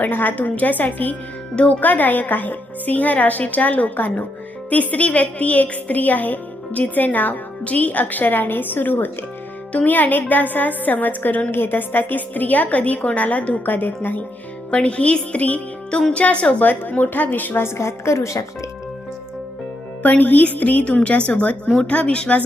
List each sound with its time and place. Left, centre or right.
0.0 s speech: left
0.3 s a woman's voice: left
1.5 s speech: left
1.8 s a woman's voice: left
4.7 s a woman's voice: left
7.6 s a woman's voice: left
11.5 s a woman's voice: left
13.7 s a woman's voice: left
14.7 s speech: left
15.9 s speech: centre
16.1 s speech: left
16.9 s a woman's voice: left
18.1 s speech: left
20.0 s a woman's voice: left